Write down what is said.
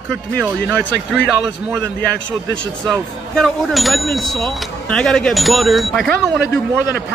Cooked meal, you know, it's like $3 more than the actual dish itself. I gotta order Redmond salt and I gotta get butter. I kind of want to do more than a pound.